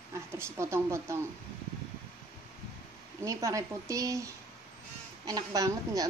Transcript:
Nah, terus dipotong-potong. Ini pare putih enak banget, nggak